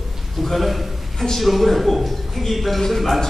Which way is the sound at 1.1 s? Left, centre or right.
Centre.